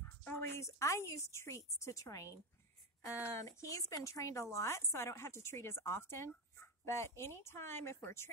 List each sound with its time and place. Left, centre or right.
0.0 s a woman's voice: left